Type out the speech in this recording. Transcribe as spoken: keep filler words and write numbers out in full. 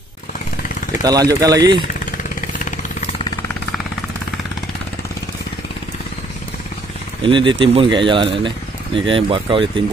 Kita lanjutkan lagi. Ini ditimbun kayak jalan ini. Ini kayaknya bakau ditimbun.